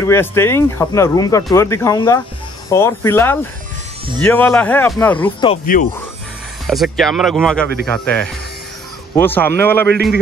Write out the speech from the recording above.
We are staying, अपना room का tour दिखाऊंगा। और फिलहाल ये वाला है अपना रूफटॉप व्यू। ऐसे कैमरा घुमा कर भी दिखाते हैं। वो सामने वाला बिल्डिंग दिख